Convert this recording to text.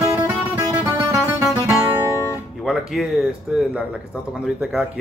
Igual aquí, la que está tocando ahorita cada quien.